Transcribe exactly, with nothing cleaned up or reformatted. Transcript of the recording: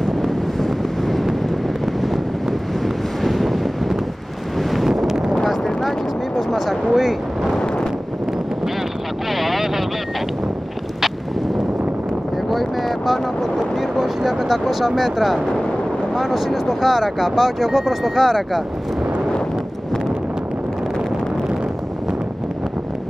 Ο Καστρινάκης μήπως μας ακούει; Ναι, σας ακούω, αλλά δεν σας βλέπω. Εγώ είμαι πάνω από τον πύργο χίλια πεντακόσια μέτρα. Ο Μάνος είναι στο Χάρακα. Πάω κι εγώ προς το Χάρακα.